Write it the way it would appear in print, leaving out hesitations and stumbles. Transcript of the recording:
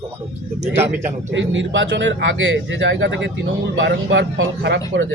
আমার উত্তর দেবে, এটা আমি কেন উত্তর এই নির্বাচনের আগে যে জায়গা থেকে তৃণমূল বারংবার ফল খারাপ করেছে।